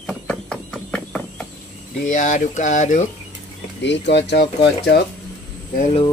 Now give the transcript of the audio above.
Diaduk-aduk, dikocok-kocok, keluar.